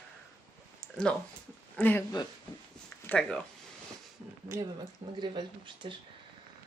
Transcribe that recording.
No, jakby tego. Nie wiem, jak to nagrywać, bo przecież.